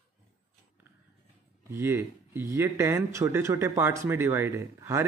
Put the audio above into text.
ये 10 छोटे छोटे पार्ट्स में डिवाइड है। हर